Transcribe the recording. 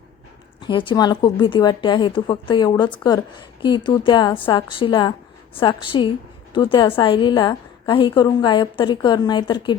याची मला खूप भीती वाटते आहे. तू फक्त एवढंच कर की तू त्या साक्षी, तू त्या सायलीला काही करून गायब तरी कर, नाहीतर.